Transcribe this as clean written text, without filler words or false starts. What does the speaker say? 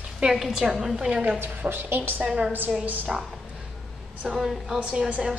American Syrup, 1.0 gallons per force, H 7 arm series stop. So on LCSO.